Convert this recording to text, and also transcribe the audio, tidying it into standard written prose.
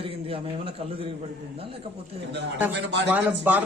జరిగింది? ఆమె ఏమైనా కళ్ళు తిరిగి పడిపోయిందా లేకపోతే?